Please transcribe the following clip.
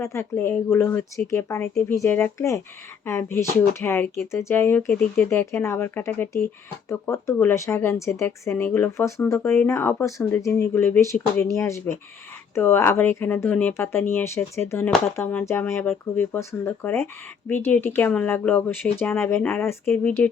থাকলে এগুলো হচ্ছে গিয়ে পানিতে ভিজিয়ে রাখলে ভেসে ওঠে আর কি। তো যাই হোক, এদিক দিয়ে দেখেন আবার কাটাকাটি, তো কতগুলো শাক আনছে দেখছেন। এগুলো পছন্দ করি না, অপছন্দের জিনিসগুলো বেশি করে নিয়ে আসবে। তো আবার এখানে ধনে পাতা নিয়ে এসেছে, ধনে পাতা আমার জামাই আবার খুবই পছন্দ করে। ভিডিওটি কেমন লাগলো অবশ্যই জানাবেন। আর আজকের ভিডিও।